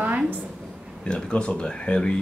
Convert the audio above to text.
Yeah, because of the hairy